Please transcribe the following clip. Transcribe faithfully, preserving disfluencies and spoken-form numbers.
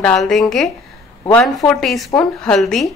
डाल देंगे one four teaspoon हल्दी।